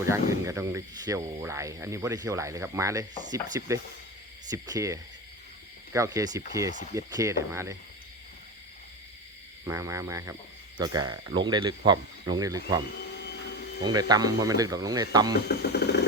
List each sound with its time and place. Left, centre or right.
0.1 s speech: centre
9.6 s speech: centre
13.8 s speech: centre
15.4 s speech: left